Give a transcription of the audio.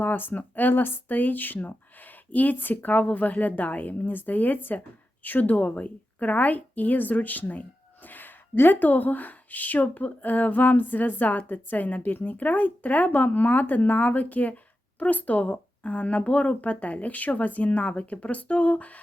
Класно, еластично і цікаво виглядає. Мені здається, чудовий край і зручний. Для того, щоб вам зв'язати цей набірний край, треба мати навики простого набору петель. Якщо у вас є навики простого